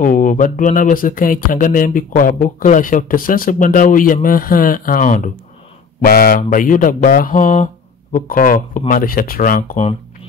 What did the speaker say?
U va duen a vese ken ikyenge ne mbi kwaghbo kera sha u tesen se gbenda u yemen hen Aôndo. Kpa Mbayuda gba ahon, ve kôr, ve mande sha terankon.